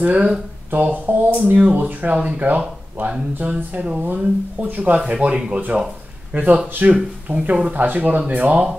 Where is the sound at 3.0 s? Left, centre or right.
Right.